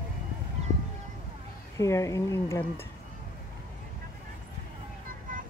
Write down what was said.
Here in England.